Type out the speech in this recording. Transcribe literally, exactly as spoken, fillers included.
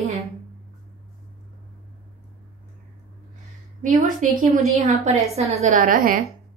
हैं। व्यूअर्स देखिए, मुझे यहाँ पर ऐसा नज़र आ रहा है।